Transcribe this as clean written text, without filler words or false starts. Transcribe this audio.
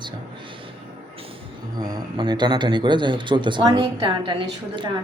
আচ্ছা, হ্যাঁ, মানে টানাটানি করে যাই হোক চলতেছে। অনেক টানাটানি, শুধু টানা।